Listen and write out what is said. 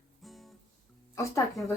Ось так він.